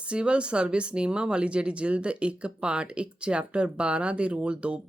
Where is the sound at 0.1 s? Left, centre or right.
Right.